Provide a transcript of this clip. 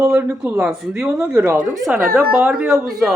Kullansın diye ona göre aldım. Sana da Barbie havuzu.